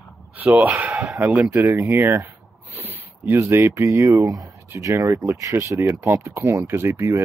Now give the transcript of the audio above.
So I limped it in here, used the APU to generate electricity and pump the coolant, because APU